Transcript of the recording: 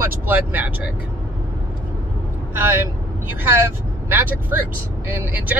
Much blood magic. You have magic fruit in